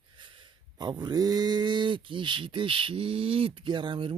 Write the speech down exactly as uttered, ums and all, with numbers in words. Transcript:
বাবুরে কি শীতে শীত গ্রামের।